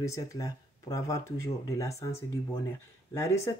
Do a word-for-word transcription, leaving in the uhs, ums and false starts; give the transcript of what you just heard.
Recette là pour avoir toujours de la chance et du bonheur. La recette.